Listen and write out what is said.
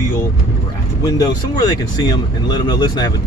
Or at the window, somewhere they can see them, and let them know, listen, I have a